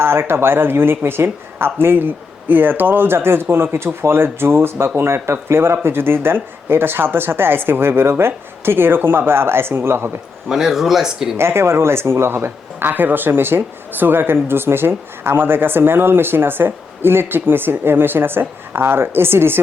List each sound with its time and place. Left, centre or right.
0.0 s speech: right
10.5 s speech: centre
11.3 s speech: right